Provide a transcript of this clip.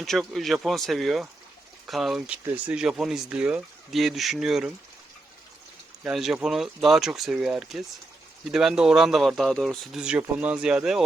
Çok Japon seviyor. Kanalın kitlesi Japon izliyor diye düşünüyorum. Yani Japon'u daha çok seviyor herkes. Bir de bende oran da var daha doğrusu, düz Japon'dan ziyade.